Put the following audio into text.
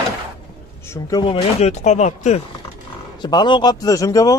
Shumka bo'lmagan joyda qolmabdi. Shu balon qolibdi-da, shumka.